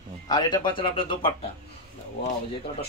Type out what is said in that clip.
আর এটা পাচ্ছেন আপনার দোপাট্টা। ওয়াও, যে কালারটা।